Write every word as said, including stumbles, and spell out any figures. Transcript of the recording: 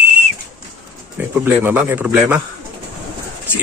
May problema ba? May problema? Si